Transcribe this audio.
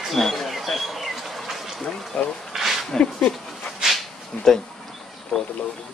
ណា ហ្នឹងទៅ បន្តិច ពោទៅលោក។